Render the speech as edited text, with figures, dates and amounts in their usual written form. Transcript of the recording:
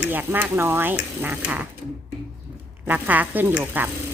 อียดมากน้อยนะคะ ราคาขึ้นอยู่กับ